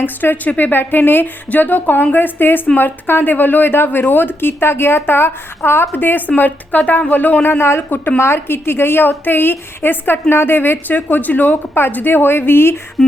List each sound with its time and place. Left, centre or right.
0.0 s speech: left
7.4 s speech: left
7.9 s speech: left
8.2 s speech: left